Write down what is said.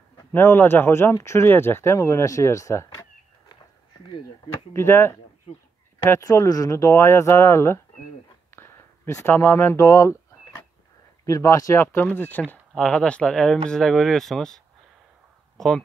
Ne olacak hocam? Çürüyecek değil mi güneşi yerse? Çürüyecek. Yosun Bir de su. Petrol ürünü doğaya zararlı. Evet. Biz tamamen doğal bir bahçe yaptığımız için arkadaşlar evimizi de görüyorsunuz.